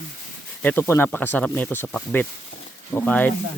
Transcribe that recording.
Ito po, napakasarap nito sa pakbet. O kahit